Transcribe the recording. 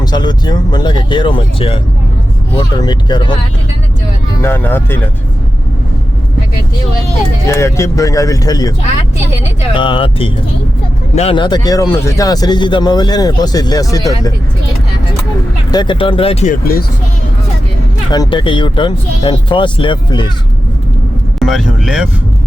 ચાલુ થયું. મને લાગે કેરોમ જ છે આ. Water meet કેરો. હાથી તને જ જવા દે. ના, હાથી નથી. આગળ જેવું હાથી છે. Yeah, keep going, I will tell you. હાથી છે ને જવા. હા, હાથી છે. ના, તો કેરોમનું છે. જ્યાં શ્રીજીધામ આવે ને પછી જ લે, સીધો જ લે. હાથી જ છે કે? હા. Take a turn right here, please. Okay. And take a U turn and first left, please. માર્યું લેફ્ટ.